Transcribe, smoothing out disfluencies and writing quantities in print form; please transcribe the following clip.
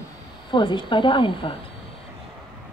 Vorsicht bei der Einfahrt.